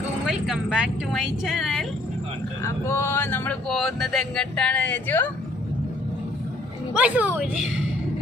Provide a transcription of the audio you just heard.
Welcome back to my channel. അപ്പോ നമ്മൾ പോകുന്നത് എങ്ങോട്ടാണ് യജു? മൈസൂർ.